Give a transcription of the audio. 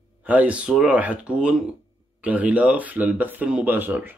هاي الصورة راح تكون كغلاف للبث المباشر.